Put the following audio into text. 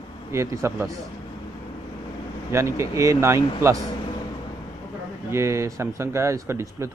A9 plus, यानी कि A9 plus, ये सैमसंग का है। इसका डिस्प्ले।